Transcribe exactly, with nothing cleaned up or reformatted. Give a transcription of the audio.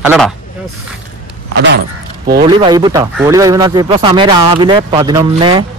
അല്ലടാ, അതാണ് poly vibe കേട്ടോ. പോളി വൈബ് എന്ന് വെച്ചാൽ ഇപ്പൊ സമയം രാവിലെ പതിനൊന്ന്.